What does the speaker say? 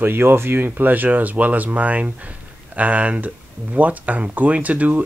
For your viewing pleasure as well as mine. And what I'm going to do